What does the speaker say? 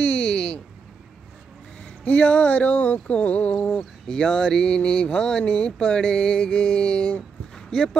यारों को यारी निभानी पड़ेगी। ये।